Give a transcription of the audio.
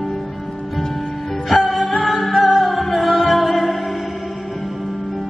Of an unknown highway.